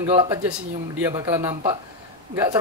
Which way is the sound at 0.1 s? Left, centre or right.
Centre.